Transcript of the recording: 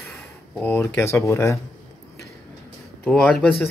और क्या सब हो रहा है। तो आज बस इस